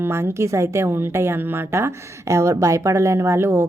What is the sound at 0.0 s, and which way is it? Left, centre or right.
A woman's voice, right.